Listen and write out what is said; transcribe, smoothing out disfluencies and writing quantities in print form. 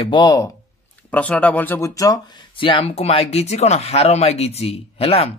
ହେବ? ପ୍ରଶ୍ନଟା ଭଲସେ ବୁଝୁଛ? ସିଏ ଆମକୁ ମାଗିଛି କଣ? ହାର ମାଗିଛି, ହେଲା।